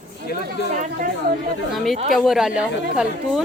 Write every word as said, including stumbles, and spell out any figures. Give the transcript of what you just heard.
आम्ही इतक्या वर आलो आहोत खालतून.